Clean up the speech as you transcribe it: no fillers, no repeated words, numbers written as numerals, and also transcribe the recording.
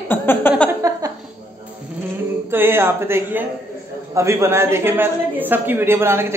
तो ये यहाँ पे देखिए अभी बनाया, देखिए मैं सबकी वीडियो बनाने के।